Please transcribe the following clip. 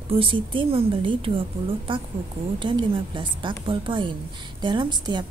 Bu Siti membeli 20 pak buku dan 15 pak bolpoin. Dalam setiap